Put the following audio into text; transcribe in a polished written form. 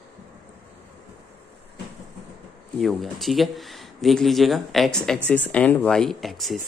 ये हो गया, ठीक है। देख लीजिएगा X axis and Y axis.